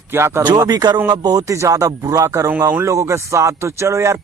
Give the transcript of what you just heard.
क्या करूंगा, जो भी करूंगा बहुत ही ज्यादा बुरा करूंगा उन लोगों के साथ। तो चलो यार।